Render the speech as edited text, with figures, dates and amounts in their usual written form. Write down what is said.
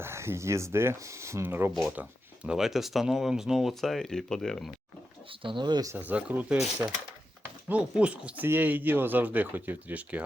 Їзди, робота. Давайте встановимо знову цей і подивимось. Встановився, закрутився. Ну, пуск в цієї діло завжди хотів трішки.